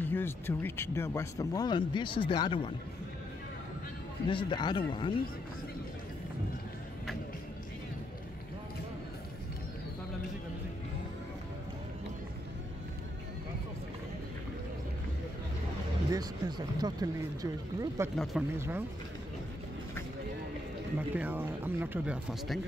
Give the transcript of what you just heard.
Used to reach the Western Wall, and this is the other one. This is the other one. This is a totally Jewish group, but not from Israel. But they are, I'm not sure they are fasting.